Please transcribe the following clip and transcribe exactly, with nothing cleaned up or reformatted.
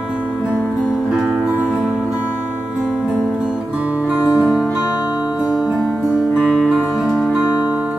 (no speech)